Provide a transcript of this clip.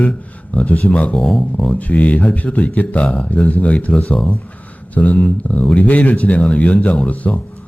조심하고 주의할 필요도 있겠다 이런 생각이 들어서 저는 우리 회의를 진행하는 위원장으로서.